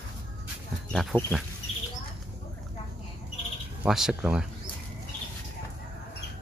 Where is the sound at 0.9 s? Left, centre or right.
Centre.